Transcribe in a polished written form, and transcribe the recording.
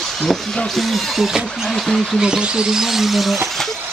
吉田選手と小杉選手のバトルも見もの。